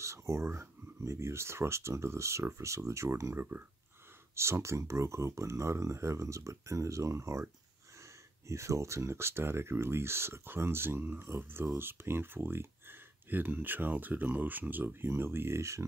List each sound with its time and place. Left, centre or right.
0.0 s speech: right